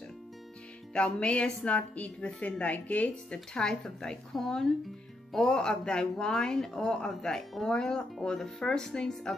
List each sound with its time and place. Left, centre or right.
0.9 s a woman's voice: left
3.5 s speech: centre